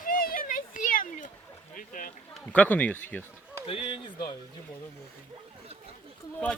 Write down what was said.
На землю. Ну как он ее съест? Да я не знаю, Дима, ну.